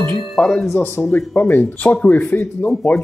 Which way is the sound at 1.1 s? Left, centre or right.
Left.